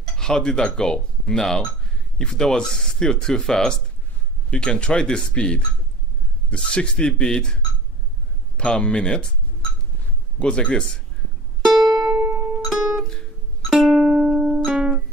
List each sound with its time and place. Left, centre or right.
0.2 s speech: centre
8.5 s speech: centre
10.4 s speech: left
11.6 s music: centre